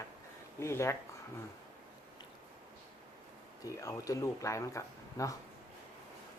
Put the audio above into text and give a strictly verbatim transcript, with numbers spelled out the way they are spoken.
รีแลกซ์อืม ที่เอาจะลูกหลายมันก็เนาะ